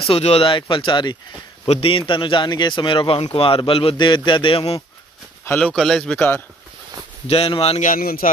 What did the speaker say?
सुजोदायक फलचारी, बुद्धिहीन तनु जानिके सुमेरो पवन कुमार, बल बुद्धि विद्या देहमु हलो कलेश विकार। जय हनुमान ज्ञान गुण।